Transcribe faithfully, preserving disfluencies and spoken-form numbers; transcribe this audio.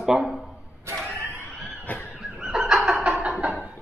Bar?